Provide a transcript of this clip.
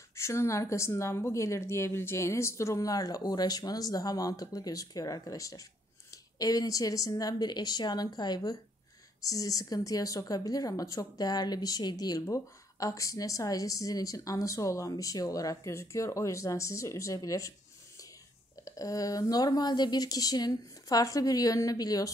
Şunun arkasından bu gelir diyebileceğiniz durumlarla uğraşmanız daha mantıklı gözüküyor arkadaşlar. Evin içerisinden bir eşyanın kaybı sizi sıkıntıya sokabilir ama çok değerli bir şey değil bu. Aksine sadece sizin için anısı olan bir şey olarak gözüküyor. O yüzden sizi üzebilir. Normalde bir kişinin farklı bir yönünü biliyorsunuz.